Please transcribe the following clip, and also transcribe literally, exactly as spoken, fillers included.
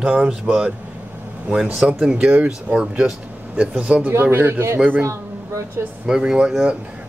Sometimes, but when something goes, or just if something's over here just moving, roaches? Moving like that.